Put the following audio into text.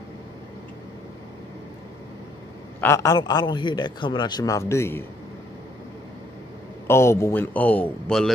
I don't hear that coming out your mouth, do you? Oh, but let